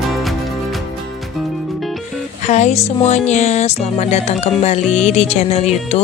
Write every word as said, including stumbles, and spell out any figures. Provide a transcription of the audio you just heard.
Hai semuanya, selamat datang kembali di channel YouTube.